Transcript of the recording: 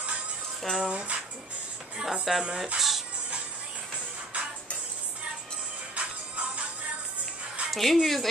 So, about that much. You use